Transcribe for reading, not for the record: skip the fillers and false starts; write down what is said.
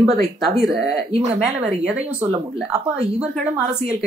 என்பதை தவிர இவங்க மேல வேற எதையும் சொல்ல முடியல. அப்ப இவர்களும் அரசியல்.